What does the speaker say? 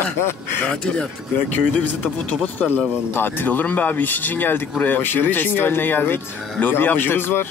Tatil yaptık. Ya köyde bizi topa tutarlar vallahi. Tatil olur mu be abi? İş için geldik buraya. Film Başarı için geldik. festivaline geldik. Evet. Bir Lobi yaptık. amacımız var.